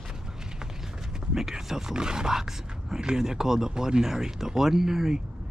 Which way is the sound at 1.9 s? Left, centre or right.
Right.